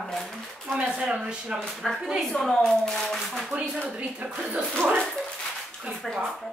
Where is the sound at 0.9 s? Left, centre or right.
Centre.